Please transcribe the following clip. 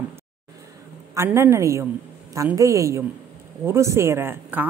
அண்ணனையும் தங்கையையும் ஒரு சேர.